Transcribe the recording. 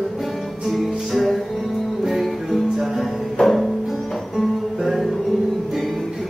ที่ฉันไม่เข้าใจ เป็นหนึ่งคำ